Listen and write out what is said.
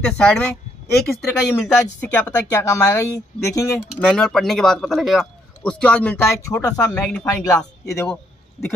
Side में एक इस तरह का ये मिलता है, जिससे क्या पता क्या काम आएगा, ये देखेंगे मैनुअल पढ़ने के बाद पता लगेगा। उसके बाद मिलता है एक छोटा सा मैग्नीफाइंग ग्लास, ये देखो दिख।